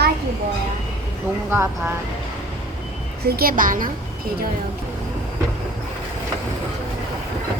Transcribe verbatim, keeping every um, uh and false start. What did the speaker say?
밭이 뭐야? 농가 밭. 그게 많아? 대저역이.